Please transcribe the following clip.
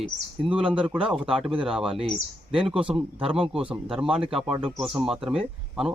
హిందువులందరూ కూడా ఒక తాటి మీద రావాలి. దేనికోసం? ధర్మం కోసం, ధర్మాన్ని కాపాడడం కోసం మాత్రమే మనం.